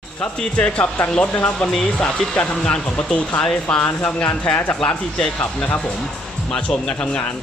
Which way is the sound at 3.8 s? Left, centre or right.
Left.